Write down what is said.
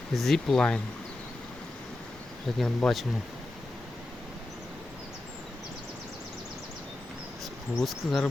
Зіплайн. Як ми бачимо. Спуск зараз.